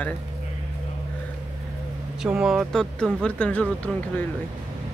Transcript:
Și eu mă tot învârt în jurul trunchiului lui.